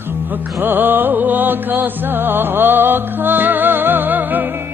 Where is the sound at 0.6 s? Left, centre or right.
Right.